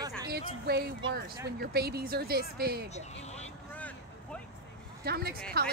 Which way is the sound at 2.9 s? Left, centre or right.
Left.